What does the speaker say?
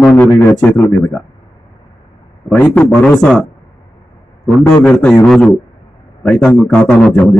రెడ్డి గారి చేతుల మీదుగా రైతు భరోసా రెండో విడత ఈరోజు రైతాంగం ఖాతాలో జమ.